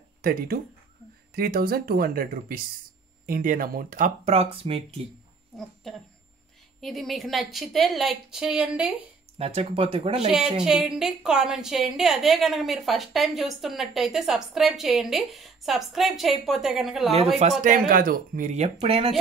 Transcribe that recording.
32, 3200 rupees Indian amount approximately. Okay, ఇది మీకు నచ్చితే లైక్ చేయండి, నచ్చకపోతే కూడా లైక్ షేర్ చేయండి, కామెంట్ చేయండి. అదే కనుక మీరు ఫస్ట్ టైం చూస్తున్నట్టయితే సబ్స్క్రైబ్ చేయండి. సబ్స్క్రైబ్ చేయకపోతే కనుక లేదు, ఫస్ట్ టైం కాదు, మీరు ఎప్పుడైనా.